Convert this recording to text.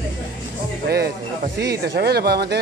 Eso, despacito, llavelo para mantener.